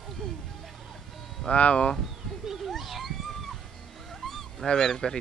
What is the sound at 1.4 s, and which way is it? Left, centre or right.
Speech, left.